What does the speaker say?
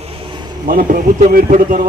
మన ప్రభుత్వం ఏర్పడిన తర్వాత.